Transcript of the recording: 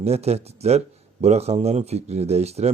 Ne tehditler bırakanların fikrini değiştiremedi.